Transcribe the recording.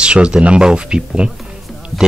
Shows the number of people.